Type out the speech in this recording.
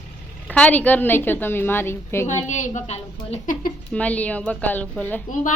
ખારી કરી નાખ્યો તમે મારી ભેગી. બકાલું ફોલે. માલીમાં બકાલું ફોલે. હું.